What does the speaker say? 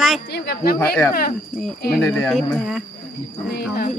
จิ้มกับน้ำพริกค่ะ นี่ ไม่ได้แดงใช่ไหม นะ นี่ค่ะ เอาให้